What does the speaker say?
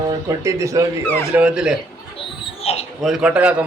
కొట్టింది సోమి. వదిలే వదిలే, వదిలి కొట్టగాక.